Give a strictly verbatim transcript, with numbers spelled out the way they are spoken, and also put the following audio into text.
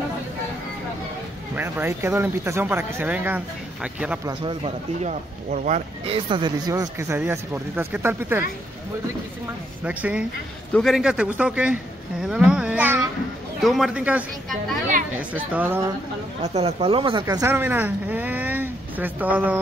Bueno, por ahí quedó la invitación para que se vengan aquí a la Plazuela del Baratillo a probar estas deliciosas quesadillas y gorditas. ¿Qué tal, Peter? Muy riquísimas. ¿Sí? ¿Tú, Jeringas, te gustó o qué? Eh, no, no, eh. ¿Tú, Martincas? Eso es todo. Hasta las palomas alcanzaron, mira. Eh, eso es todo.